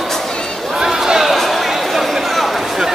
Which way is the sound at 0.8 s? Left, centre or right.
Centre.